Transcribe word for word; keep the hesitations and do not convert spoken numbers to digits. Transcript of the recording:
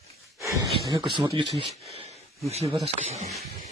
Jakos ጥይት ምስል በታስከ።